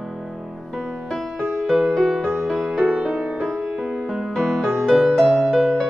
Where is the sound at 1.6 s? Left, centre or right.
Centre.